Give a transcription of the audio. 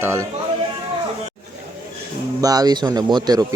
તલ 2272 રૂપિયા.